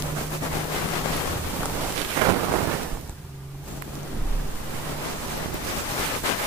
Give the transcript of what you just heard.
(no speech)